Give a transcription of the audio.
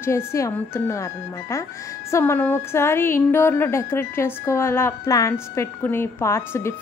చేసి అమ్ముతున్నారు అనమాట. సో మనం ఒకసారి ఇండోర్లో డెకరేట్ చేసుకోవాలా, ప్లాంట్స్ పెట్టుకుని పార్ట్స్.